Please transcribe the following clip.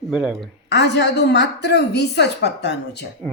આ જાદુ માત્ર 20 જ પત્તાનું છે.